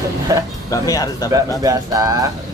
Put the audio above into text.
Bakmi harus dapat bakmi basah.